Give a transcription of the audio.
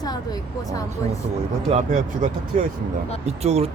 차도 있고 잘 안 보이지. 그런 것도 보이고 또 앞에 view가 탁 트여 있습니다. 이쪽으로.